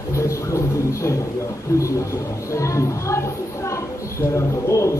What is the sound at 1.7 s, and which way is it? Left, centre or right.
A man's voice, left.